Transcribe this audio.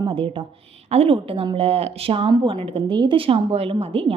മതി കേട്ടോ. അതിലോട്ട് നമ്മൾ ഷാമ്പു ആണ് എടുക്കുന്നത്. ഏത് ഷാമ്പു ആയാലും മതി.